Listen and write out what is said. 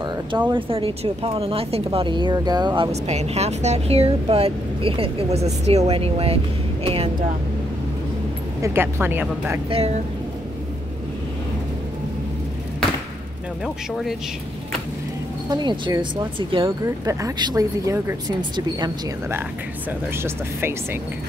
$1.32 a pound, and I think about a year ago I was paying half that here, but it was a steal anyway. And they've got plenty of them back there. No milk shortage. Plenty of juice, lots of yogurt, but actually the yogurt seems to be empty in the back, so there's just a facing.